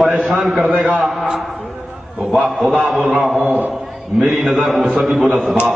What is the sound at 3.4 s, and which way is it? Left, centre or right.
Speech, right.